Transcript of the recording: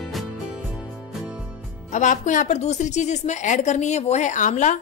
अब आपको यहाँ पर दूसरी चीज इसमें ऐड करनी है, वो है आंवला।